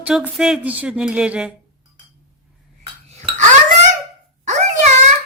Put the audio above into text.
Çok sevdi şunları. Alın. Alın ya.